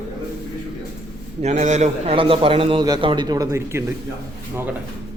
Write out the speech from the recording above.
ഞാൻ ഏതായാലും അയാളെന്താ പറയണമെന്ന് കേൾക്കാൻ വേണ്ടിയിട്ട് ഇവിടെ നിന്ന് ഇരിക്കുന്നുണ്ട്, നോക്കട്ടെ.